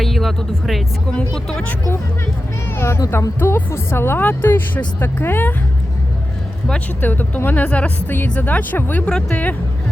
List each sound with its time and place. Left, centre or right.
0.0 s speech: centre
2.7 s speech: left
6.7 s speech: centre